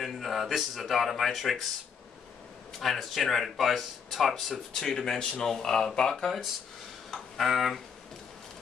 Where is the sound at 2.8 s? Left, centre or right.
Centre.